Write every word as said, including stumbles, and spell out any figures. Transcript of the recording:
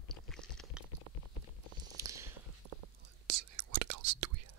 Let's see, what else do we have?